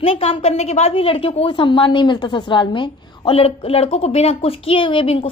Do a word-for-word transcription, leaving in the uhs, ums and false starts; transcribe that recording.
इतने काम करने के बाद भी लड़कियों को कोई सम्मान नहीं मिलता ससुराल में, और लड़, लड़कों को बिना कुछ किए हुए भी इनको।